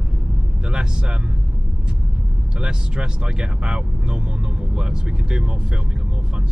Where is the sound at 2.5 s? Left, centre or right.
Centre.